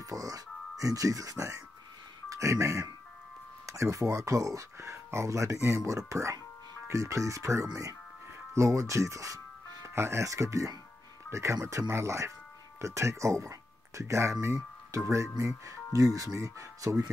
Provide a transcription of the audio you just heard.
For us. In Jesus' name. Amen. And before I close, I would like to end with a prayer. Can you please pray with me? Lord Jesus, I ask of you to come into my life, to take over, to guide me, direct me, use me, so we can